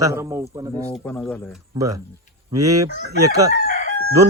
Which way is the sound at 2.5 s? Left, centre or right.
Centre.